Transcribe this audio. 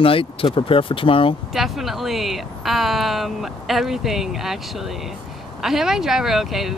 Night to prepare for tomorrow? Definitely. Everything, actually. I hit my driver okay.